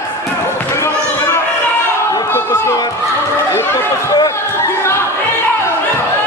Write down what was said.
Upp på skott. Upp på skott.